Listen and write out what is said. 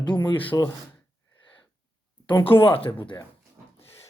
Думаю, що тонкувате буде.